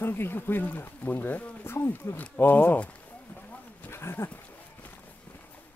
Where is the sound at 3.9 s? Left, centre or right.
Left.